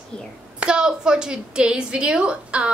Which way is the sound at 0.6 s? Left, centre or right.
Centre.